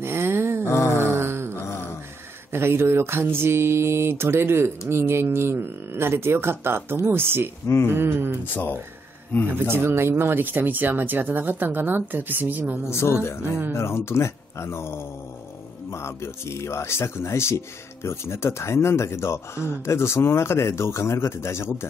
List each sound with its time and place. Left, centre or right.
0.0 s a sound: right
0.7 s a sound: left
1.0 s a sound: right
2.5 s mantra: right
7.6 s speech: left
7.9 s mantra: right
8.5 s speech: left
9.5 s speech: right
12.9 s speech: left
13.4 s speech: right
13.7 s speech: left